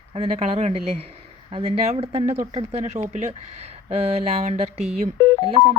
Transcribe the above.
അതിന്റെ കളറ് കണ്ടില്ലേ? അതിന്റെ അവിടെ തന്നെ തൊട്ടടുത്ത് തന്നെ ഷോപ്പിൽ ലാവൻഡർ ടീയും എല്ലാ.